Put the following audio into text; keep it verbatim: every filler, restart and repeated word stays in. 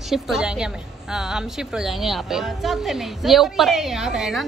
Shift हो जाएंगे हमें। हाँ, हम शिफ्ट हो जाएंगे यहाँ पे। हाँ, चाहते नहीं। ये ऊपर यहाँ रहना।